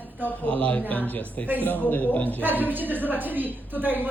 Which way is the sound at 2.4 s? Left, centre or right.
Right.